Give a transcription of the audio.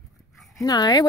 No.